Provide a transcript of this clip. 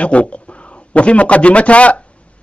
حقوق، وفي مقدمتها.